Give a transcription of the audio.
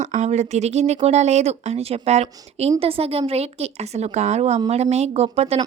ఆవిడ తిరిగింది కూడా లేదు అని చెప్పారు. ఇంత సగం రేట్కి అసలు కారు అమ్మడమే గొప్పతనం.